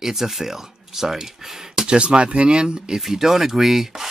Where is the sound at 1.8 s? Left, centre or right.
Right.